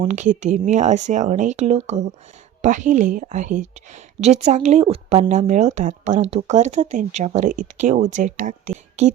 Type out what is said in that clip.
घेते. मी असे अनेक लोक पाहिले आहेत जे चांगले उत्पन्न मिळवतात, परंतु कर्ज त्यांच्यावर इतके ओझे टाकते की.